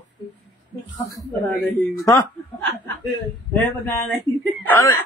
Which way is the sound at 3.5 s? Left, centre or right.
Centre.